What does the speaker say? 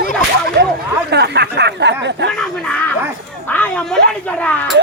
என் முன்னாடி சொல்றா.